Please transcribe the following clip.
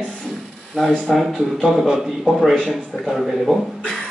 Now it's time to talk about the operations that are available.